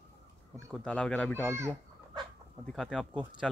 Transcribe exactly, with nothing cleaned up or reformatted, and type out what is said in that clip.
उनको दाला वगैरह भी डाल दिया और दिखाते हैं आपको चल।